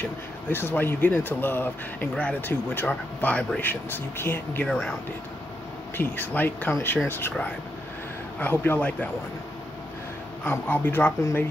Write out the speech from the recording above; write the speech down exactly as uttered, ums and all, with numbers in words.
This is why you get into love and gratitude, which are vibrations. You can't get around it. Peace. Like, comment, share, and subscribe. I hope y'all like that one. Um, I'll be dropping maybe.